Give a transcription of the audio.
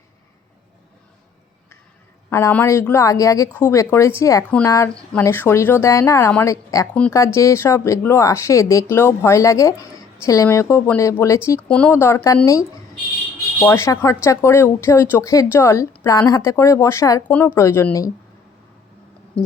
আর আমার এগুলো আগে আগে খুব এ করেছি, এখন আর মানে শরীরও দেয় না। আর আমার এখনকার যে সব এগুলো আসে দেখলেও ভয় লাগে। ছেলে মেয়েকেও বলেছি কোনো দরকার নেই, পয়সা খরচা করে উঠে ওই চোখের জল প্রাণ হাতে করে বসার কোনো প্রয়োজন নেই।